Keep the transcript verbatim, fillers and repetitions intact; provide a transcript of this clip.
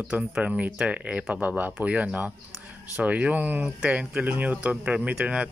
Per meter, eh pababa po yun, no? So yung ten kilonewton per meter.